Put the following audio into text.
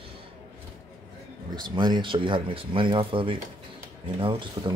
Make some money. Show you how to make some money off of it. You know, just put the